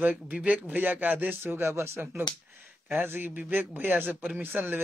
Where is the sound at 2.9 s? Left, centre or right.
Right.